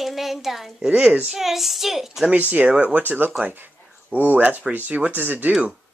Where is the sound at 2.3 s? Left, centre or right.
Right.